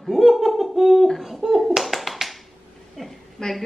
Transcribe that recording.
My